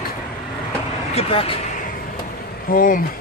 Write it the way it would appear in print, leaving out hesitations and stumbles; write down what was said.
Get back home.